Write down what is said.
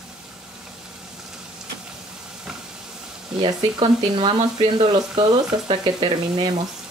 Y así continuamos friéndolos todos hasta que terminemos.